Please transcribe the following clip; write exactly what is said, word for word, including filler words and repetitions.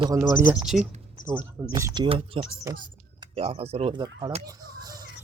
দোকান বাড়ি যাচ্ছি, তো বৃষ্টি হচ্ছে আস্তে আস্তে, আকাশের ওয়েদার খারাপ।